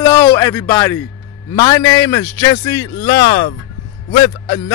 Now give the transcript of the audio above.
Hello, everybody. My name is Jesse Love with another.